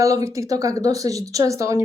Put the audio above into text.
Viralowych TikTokach dosyć często oni.